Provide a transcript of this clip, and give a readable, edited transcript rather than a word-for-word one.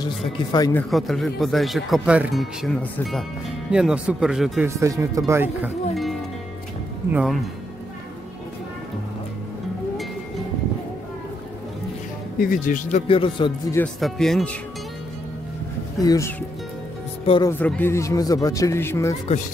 Jest taki fajny hotel, bodajże Kopernik się nazywa. Nie no, super, że tu jesteśmy, to bajka. No. I widzisz, dopiero co 25 i już sporo zrobiliśmy, zobaczyliśmy w kościele.